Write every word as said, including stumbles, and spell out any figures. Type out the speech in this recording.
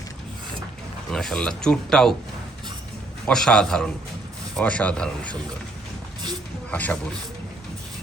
মাশাল্লাহ, চুটটাও অসাধারণ, অসাধারণ সুন্দর হাসাবুল।